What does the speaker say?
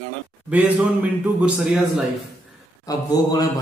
Based on Mintu Gursaria's life. अब वो कौन है?